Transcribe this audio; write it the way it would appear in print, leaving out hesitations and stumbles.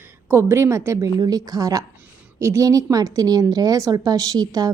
ಕೊಬ್ಬರಿ ಮತ್ತು ಬೆಳ್ಳುಳ್ಳಿ ಖಾರ. ಇದೇನಕ್ಕೆ ಮಾಡ್ತೀನಿ ಅಂದರೆ ಸ್ವಲ್ಪ ಶೀತ.